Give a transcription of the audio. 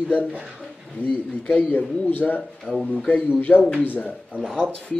لكي يجوز أو لكي يجوز العطف.